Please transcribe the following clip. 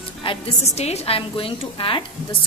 At this stage, I am going to add the